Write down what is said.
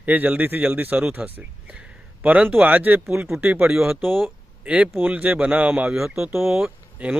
એ જલ્દીથી જલ્દી શરૂ થશે. પરંતુ આ જે પુલ તૂટી પડ્યો હતો, એ પુલ જે બનાવવામાં આવ્યો હતો તો એનું